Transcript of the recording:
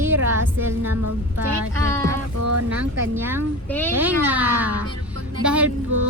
Russell na magpa-check up po ng kanyang tenga. Dahil po